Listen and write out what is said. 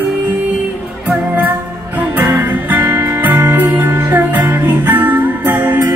Wala ka na. Hintay.